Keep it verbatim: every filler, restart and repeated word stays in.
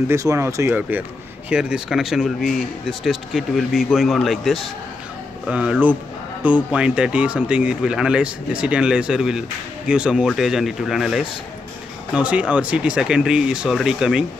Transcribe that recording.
This one also you have to hear. Here this connection will be, this test kit will be going on like this. Uh, loop two point thirty something, it will analyze. The C T analyzer will give some voltage and it will analyze. Now see, our C T secondary is already coming.